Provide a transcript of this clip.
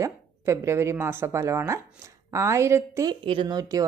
ഫെബ്രുവരി മാസഫലമാണ്. 1201.